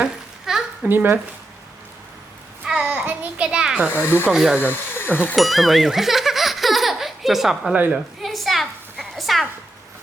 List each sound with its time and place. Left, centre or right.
0.0 s a sound: centre
0.9 s speech: right
2.6 s child singing: centre
2.9 s a child's voice: centre
3.8 s speech: left
4.3 s a child's voice: centre
4.6 s speech: left
5.4 s a sound: centre
7.7 s speech: right
7.9 s a sound: centre